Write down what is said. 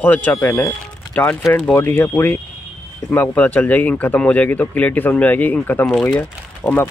बहुत अच्छा पेन है, ट्रांसपेरेंट बॉडी है पूरी। इसमें आपको पता चल जाएगी इंक खत्म हो जाएगी तो क्लियरिटी समझ में आएगी इंक खत्म हो गई है। और मैं।